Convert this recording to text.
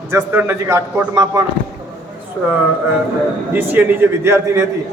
જસદણ નજીક આટકોટમાં પણ બીસીએની જે વિદ્યાર્થીની હતી.